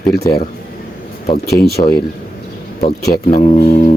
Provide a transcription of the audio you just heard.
Filter, pag change oil, pag check ng